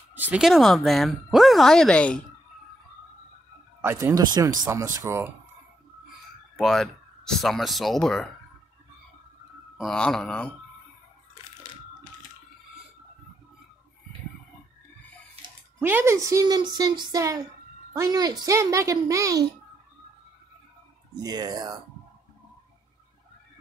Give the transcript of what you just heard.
Speaking about them, where are they? I think they're still in summer school. But summer sober. Well, I don't know. We haven't seen them since that final exam back in May. Yeah.